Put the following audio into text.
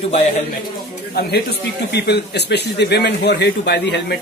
To buy a helmet. I'm here to speak to people, especially the women who are here to buy the helmet.